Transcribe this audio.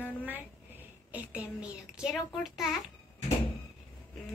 Normal. Me lo quiero cortar.